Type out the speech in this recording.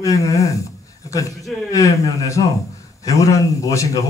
약간 주제 면에서 배우란 무엇인가.